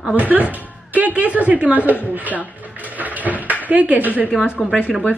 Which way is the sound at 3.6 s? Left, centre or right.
Right.